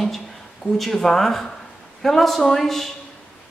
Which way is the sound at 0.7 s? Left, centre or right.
Centre.